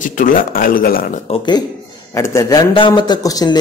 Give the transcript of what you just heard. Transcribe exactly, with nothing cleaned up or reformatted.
ട്ടുള്ള ആളുകളാണ്. ഓക്കെ, അടുത്ത രണ്ടാമത്തെ ക്വസ്റ്റ്യനിലേക്ക്.